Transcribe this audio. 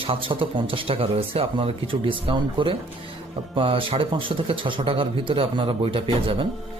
750 টাকা রয়েছে। আপনারা কিছু ডিসকাউন্ট করে 550 থেকে 600 টাকার ভিতরে আপনারা বইটা পেয়ে যাবেন।